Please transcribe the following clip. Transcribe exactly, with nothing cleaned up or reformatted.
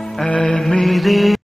ऐ मेरे।